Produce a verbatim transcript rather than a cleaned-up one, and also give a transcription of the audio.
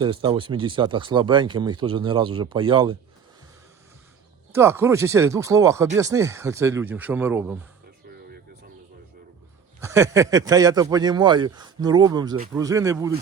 чотириста вісімдесят слабенькі, ми їх теж не раз вже паяли. Так, коротше, Сергій, в двох словах объясни оце людям, що ми робимо. Та що я, як я сам не знаю, що я роблю. Та я то розумію, ну робимо вже, пружини будуть.